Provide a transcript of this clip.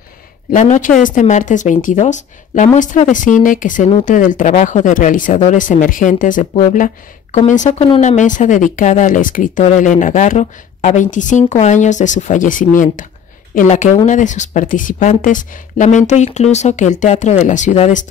La noche de este martes 22, la muestra de cine que se nutre del trabajo de realizadores emergentes de Puebla comenzó con una mesa dedicada a la escritora Elena Garro a 25 años de su fallecimiento, en la que una de sus participantes lamentó incluso que el teatro de la ciudad